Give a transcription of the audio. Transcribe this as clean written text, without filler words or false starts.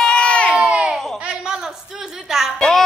Hey, man, dat stoer zit daar.